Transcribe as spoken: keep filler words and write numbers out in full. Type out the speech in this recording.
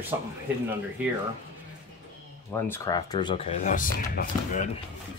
There's something hidden under here. LensCrafters, okay, that's nothing good.